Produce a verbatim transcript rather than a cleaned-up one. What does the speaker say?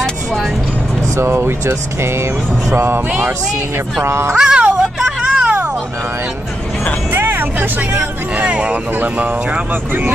So we just came from our senior prom. Oh, what the hell? oh nine. Damn, pushing out. And we're on the limo. Drama queen.